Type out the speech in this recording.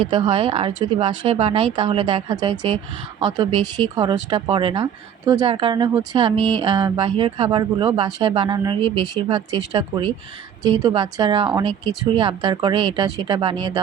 খেতে হয়। আর যদি বাসায় বানাই তাহলে দেখা যায় যে অত বেশি খরচটা পড়ে না। তো যার কারণে হচ্ছে আমি বাহিরের খাবারগুলো বাসায় বানানোরই বেশিরভাগ চেষ্টা করি। যেহেতু বাচ্চারা অনেক কিছুরই আবদার করে, এটা সেটা বানিয়ে দাও।